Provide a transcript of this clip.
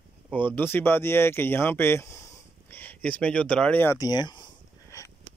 और दूसरी बात यह है कि यहाँ पे इसमें जो दरारें आती हैं।